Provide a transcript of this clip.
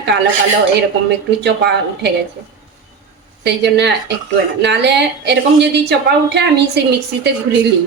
কালো কালো এরকম একটু চোপা উঠে গেছে, সেই জন্য একটু, নাহলে এরকম যদি চোপা উঠে আমি সেই মিক্সিতে ঘুরিয়ে নিই।